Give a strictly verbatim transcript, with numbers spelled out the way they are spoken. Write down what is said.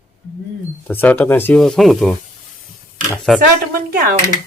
તો શર્ટ તને સીવો શું તું આ શર્ટ? શર્ટ મને ક્યાં આવડે?